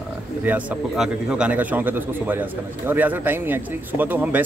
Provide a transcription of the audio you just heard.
रियाज सबको, अगर किसी को गाने का शौक है तो उसको सुबह रियाज करना चाहिए। और रियाज का टाइम नहीं है एक्चुअली, सुबह तो हम बेस्ट।